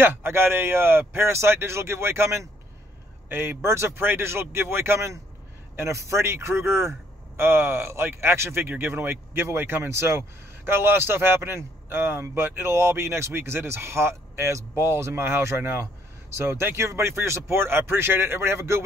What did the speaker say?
Yeah, I got a Parasite digital giveaway coming, a Birds of Prey digital giveaway coming, and a Freddy Krueger like action figure giveaway coming. So got a lot of stuff happening, but it'll all be next week because it is hot as balls in my house right now. So thank you everybody for your support. I appreciate it. Everybody have a good week.